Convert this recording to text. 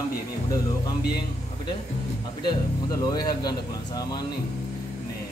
කම්බිය, මේ උඩ ලෝ කම්බියෙන් අපිට හොඳ ලෝ එකක් ගන්න පුළුවන්. සාමාන්‍යයෙන් මේ.